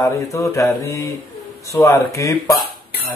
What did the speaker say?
Itu dari Suwargi Pak.